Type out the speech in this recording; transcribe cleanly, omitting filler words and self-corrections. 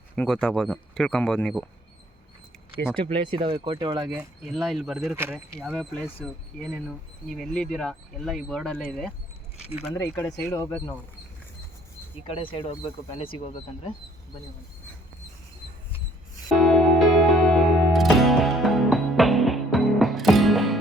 ನಿಮ್ಗೆ ಗೊತ್ತಾಗ್ಬೋದು, ತಿಳ್ಕೊಬೋದು ನೀವು. ಎಷ್ಟು ಪ್ಲೇಸ್ ಇದಾವೆ ಕೋಟೆ ಒಳಗೆ ಎಲ್ಲ ಇಲ್ಲಿ ಬರ್ದಿರ್ತಾರೆ. ಯಾವ್ಯಾವ ಪ್ಲೇಸು, ಏನೇನು, ನೀವು ಎಲ್ಲಿದ್ದೀರಾ ಎಲ್ಲ ಈ ಬೋರ್ಡಲ್ಲೇ ಇದೆ. ಇಲ್ಲಿ ಬಂದರೆ ಈ ಕಡೆ ಸೈಡ್ ಹೋಗ್ಬೇಕು ನಾವು. ಈ ಕಡೆ ಸೈಡ್ ಹೋಗ್ಬೇಕು ಪ್ಯಾಲೇಸಿಗೆ ಹೋಗ್ಬೇಕಂದ್ರೆ. ಬನ್ನಿ ಬನ್ನಿ.